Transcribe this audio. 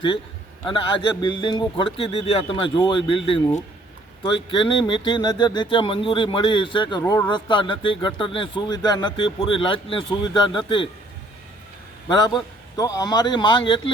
અને આ જે બિલ્ડિંગો ખડકી દીધી, આ તમે જુઓ એ બિલ્ડિંગો, તો એ કેની મીઠી નજર નીચે મંજૂરી મળી હશે કે રોડ રસ્તા નથી, ગટરની સુવિધા નથી, પૂરી લાઇટની સુવિધા નથી, બરાબર? તો અમારી માંગ એટલી.